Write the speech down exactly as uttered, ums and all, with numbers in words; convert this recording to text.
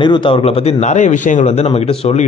அனிருத் அவர்களை பத்தி நிறைய விஷயங்கள் வந்து நம்ம கிட்ட சொல்லி.